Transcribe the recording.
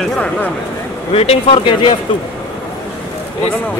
Waiting for KGF 2.